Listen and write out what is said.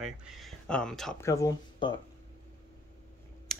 Top cover, but.